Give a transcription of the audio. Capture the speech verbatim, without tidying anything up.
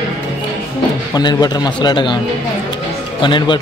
Paneer butter ମସଲାଟା କ'ଣ? Paneer butter.